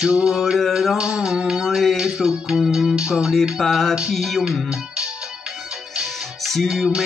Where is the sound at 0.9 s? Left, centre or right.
Centre.